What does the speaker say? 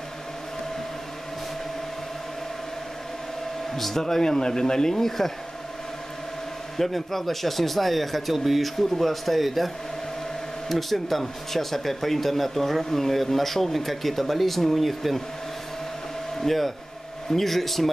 Здоровенная, блин, олениха. Я, блин, правда, сейчас не знаю, я хотел бы и шкуру бы оставить, да? Ну, сын там сейчас опять по интернету нашел, блин, какие-то болезни у них, блин. Я ниже снимаю.